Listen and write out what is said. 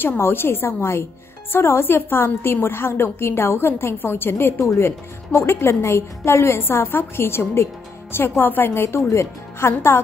Cho máu chảy ra ngoài. Sau đó Diệp Phàm tìm một hang động kín đáo gần thành Phong Trấn để tu luyện. Mục đích lần này là luyện ra pháp khí chống địch. Trải qua vài ngày tu luyện, hắn ta.